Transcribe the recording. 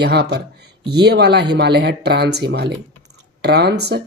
यहाँ पर ये वाला हिमालय है ट्रांस हिमालय, ट्रांस।